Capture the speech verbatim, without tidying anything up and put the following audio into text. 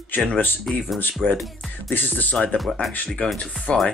Generous even spread. This is the side that we're actually going to fry.